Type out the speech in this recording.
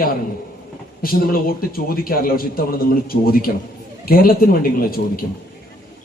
പറയാറുണ്ട്. പക്ഷെ നിങ്ങൾ വോട്ട് ചോദിക്കാറില്ല. പക്ഷെ ഇത്തവണ നിങ്ങൾ ചോദിക്കണം. കേരളത്തിന് വേണ്ടി നിങ്ങൾ ചോദിക്കണം.